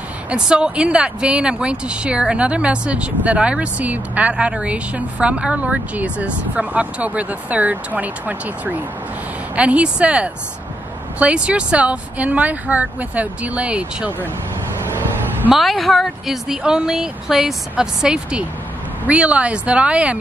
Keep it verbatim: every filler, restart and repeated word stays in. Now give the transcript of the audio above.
And so in that vein, I'm going to share another message that I received at Adoration from our Lord Jesus from October the third, twenty twenty-three. And he says, "Place yourself in my heart without delay, children. My heart is the only place of safety. Realize that I am